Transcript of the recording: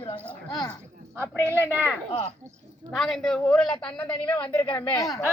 அப்படி இல்லைண்ணா, நாங்க இந்த ஊர்ல தன்னந்தனிமே வந்திருக்கிறோமே.